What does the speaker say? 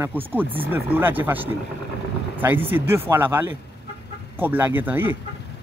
Nan Costco, 19 dola Jeff achte l. Sa vle di se 2 fwa la valè kòb la gentan ye.